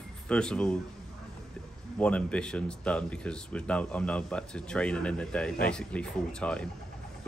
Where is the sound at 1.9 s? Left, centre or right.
Centre.